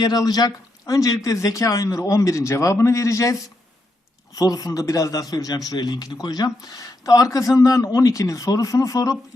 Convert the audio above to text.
Yer alacak. Öncelikle zeka oyunları 11'in cevabını vereceğiz. Sorusunu da birazdan söyleyeceğim. Şuraya linkini koyacağım. Arkasından 12'nin sorusunu sorup